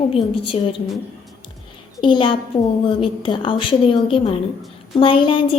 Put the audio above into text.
ഉപയോഗിച്ചു വരുന്നു. ഇല, പൂവ്, വിത്ത് ഔഷധയോഗ്യമാണ്. മൈലാഞ്ചി.